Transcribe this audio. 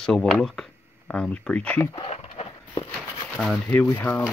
Silver look and was pretty cheap. And here we have